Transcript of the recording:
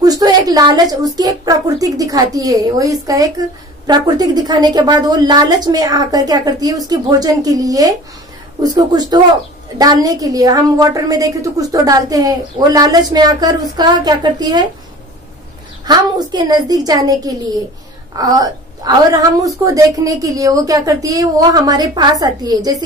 कुछ तो एक लालच उसकी एक प्राकृतिक दिखाती है। वो इसका एक प्राकृतिक दिखाने के बाद वो लालच में आकर क्या करती है, उसके भोजन के लिए उसको कुछ तो डालने के लिए, हम वाटर में देखें तो कुछ तो डालते हैं, वो लालच में आकर उसका क्या करती है, हम उसके नजदीक जाने के लिए और हम उसको देखने के लिए वो क्या करती है, वो हमारे पास आती है। जैसे।